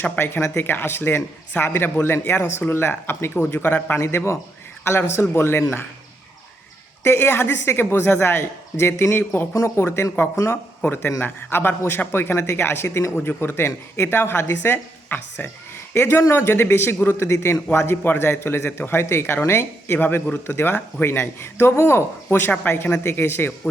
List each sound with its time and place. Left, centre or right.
0.0 s speech: left
7.0 s speech: left
13.1 s speech: left
17.2 s speech: left
17.7 s speech: left